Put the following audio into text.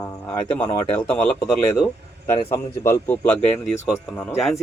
అయితే మనం అటు వెళ్తాం వల్ల కుదరలేదు. దానికి సంబంధించి బల్బు ప్లగ్ అయినా తీసుకొస్తున్నాను. ఝాన్సీ.